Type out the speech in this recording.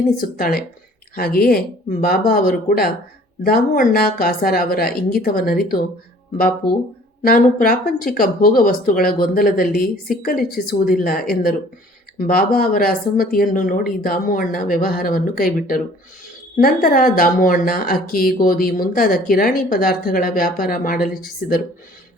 ಎನಿಸುತ್ತಾಳೆ. ಹಾಗೆಯೇ ಬಾಬಾ ಅವರು ಕೂಡ ದಾಮು ಅಣ್ಣ ಕಾಸಾರ ಅವರ ಇಂಗಿತವನ್ನರಿತು, ಬಾಪು, ನಾನು ಪ್ರಾಪಂಚಿಕ ಭೋಗ ವಸ್ತುಗಳ ಗೊಂದಲದಲ್ಲಿ ಸಿಕ್ಕಲಿಚ್ಛಿಸುವುದಿಲ್ಲ ಎಂದರು. ಬಾಬಾ ಅವರ ಅಸಮ್ಮತಿಯನ್ನು ನೋಡಿ ದಾಮು ಅಣ್ಣ ವ್ಯವಹಾರವನ್ನು ಕೈಬಿಟ್ಟರು. ನಂತರ ದಾಮು ಅಣ್ಣ ಅಕ್ಕಿ, ಗೋಧಿ ಮುಂತಾದ ಕಿರಾಣಿ ಪದಾರ್ಥಗಳ ವ್ಯಾಪಾರ ಮಾಡಲಿಚ್ಛಿಸಿದರು.